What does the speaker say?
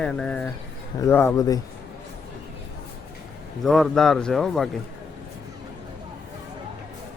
અને જો આ બધી જોરદાર છે હો બાકી.